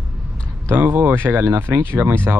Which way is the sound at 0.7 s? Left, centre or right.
Right.